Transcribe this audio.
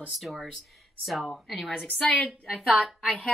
Stores. So anyway, I was excited. I thought I had.